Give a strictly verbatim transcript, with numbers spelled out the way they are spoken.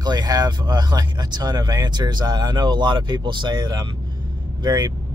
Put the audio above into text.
Have uh, like a ton of answers. I, I know a lot of people say that I'm very